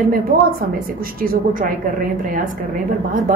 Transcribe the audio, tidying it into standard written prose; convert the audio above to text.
में बहुत समय से कुछ चीज़ों को ट्राई कर रहे हैं, प्रयास कर रहे हैं, पर बार बार।